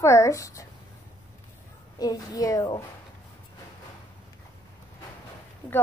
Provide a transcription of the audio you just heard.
First is you go.